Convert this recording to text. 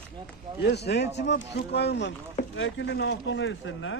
Ես հենց հիմա շուկայում եմ, եկել են ավտոներս են նայում։